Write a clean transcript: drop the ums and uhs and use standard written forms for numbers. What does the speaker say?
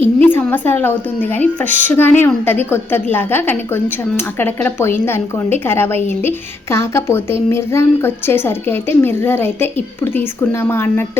ఇన్ని సంవత్సరాలు అవుతుంది కానీ ఫ్రెష్గానే ఉంటుంది కొత్తదిలాగా. కానీ కొంచెం అక్కడక్కడ పోయింది అనుకోండి, ఖరాబ్ అయ్యింది. కాకపోతే మిర్రర్కి వచ్చేసరికి అయితే మిర్రర్ అయితే ఇప్పుడు తీసుకున్నామా అన్నట్టు.